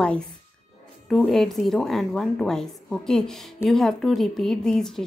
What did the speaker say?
Twice, 2 8 0 and 1 twice. Okay, you have to repeat these.